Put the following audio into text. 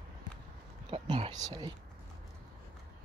That nice, eh?